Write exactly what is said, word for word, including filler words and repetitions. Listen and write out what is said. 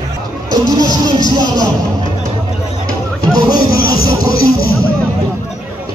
In ji national ciyama, gobe idan an sako inji.